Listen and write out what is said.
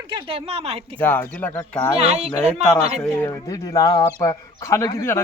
केलतंय, मामा आहेत तिकडे. जाऊ दिला का काय? मी आई इकडे, मामा लय त्रास आहेत. आहे दीदीला. खाणं किती.